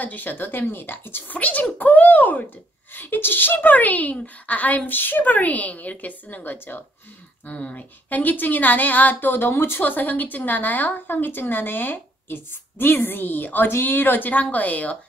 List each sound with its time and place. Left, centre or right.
0.0 s speech: left
1.3 s a woman's voice: left
7.4 s a woman's voice: left